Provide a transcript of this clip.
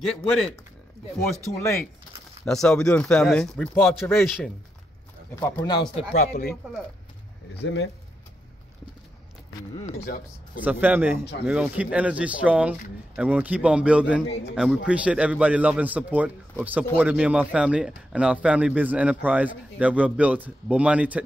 Get with it before it's too late. That's how we doing, family. Yes, repatriation, if I pronounced it properly. Is it, man? So family, we're gonna keep energy strong and we're gonna keep on building, and we appreciate everybody love and support of supporting me and my family and our family business enterprise that we have built, Bomani.